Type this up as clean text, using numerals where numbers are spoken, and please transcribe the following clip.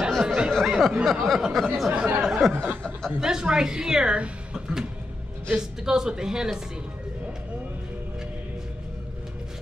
This right here goes with the Hennessy.